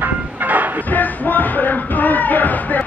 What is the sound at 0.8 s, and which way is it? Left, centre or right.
Music, left.